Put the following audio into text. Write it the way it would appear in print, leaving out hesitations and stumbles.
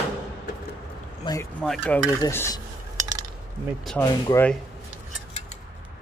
Might go with this mid-tone grey.